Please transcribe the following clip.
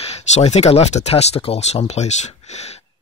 So I think I left a testicle someplace.